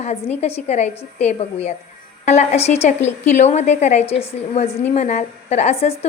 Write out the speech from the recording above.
भाजणी कशी करायची ते बघूयात. मला अशी चकली किलोमध्ये करायची असेल, वजनी म्हणाल तर असंच.